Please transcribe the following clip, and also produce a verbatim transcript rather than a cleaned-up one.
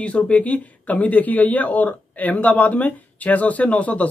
तीस रुपये की कमी देखी गई है और अहमदाबाद में छह सौ से नौ सौ दस।